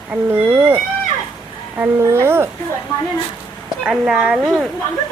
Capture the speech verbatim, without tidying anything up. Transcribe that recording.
อันนี้ อันนี้ เกิดมาเนี่ยนะ อันนั้น หวัง